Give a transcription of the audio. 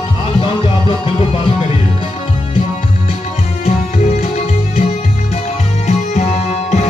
Lockdown का आप लोग बिल्कुल पालन करिए।